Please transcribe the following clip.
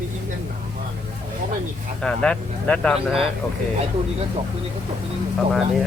ยิ่งแน่นหนามากเลยนะเพราะไม่มีคัน แนทดำนะฮะ โอเค ไอ้ตัวนี้ก็จบตัวนี้ก็จบตัวนี้ก็จบ ประมาณนี้.